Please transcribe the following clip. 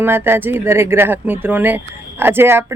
માતાજી દરેક ગ્રાહક મિત્રોને. આજે આપણે